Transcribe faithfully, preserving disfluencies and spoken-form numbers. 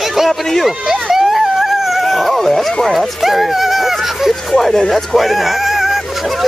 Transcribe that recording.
What happened to you? Oh, that's quite, that's very, that's, it's quite a, that's quite an act. That's